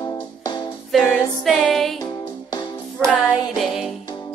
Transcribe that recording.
Thursday, Friday.